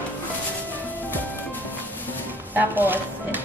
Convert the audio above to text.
Tapos,